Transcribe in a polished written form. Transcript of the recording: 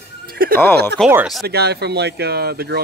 Oh, of course. The guy from like The Girl